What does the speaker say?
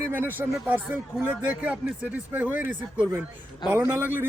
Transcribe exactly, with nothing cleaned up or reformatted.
ম্যানের সামনে পার্সেল খুলে দেখে আপনি স্যাটিসফাই হয়ে রিসিভ করবেন। ভালো না লাগলে।